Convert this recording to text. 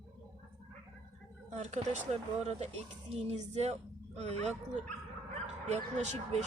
Arkadaşlar, bu arada ektiğinizde yaklaşık 5